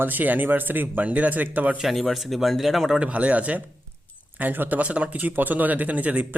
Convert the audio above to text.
আমাদের সেই anniversary bundle আছে, দেখতে পাচ্ছ অ্যানিভার্সারি বান্ডিল, এটা মোটামুটি ভালোই আছে। অ্যান্ড 70% আমার কিছুই পছন্দ হচ্ছে, দেখতে নিচে।